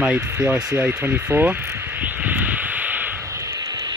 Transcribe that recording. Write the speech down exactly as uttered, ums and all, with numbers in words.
Made for the I C A twenty-four.